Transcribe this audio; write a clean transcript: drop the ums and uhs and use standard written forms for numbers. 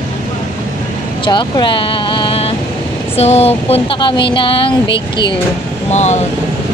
Chakra. So, punta kami ng BQ Mall.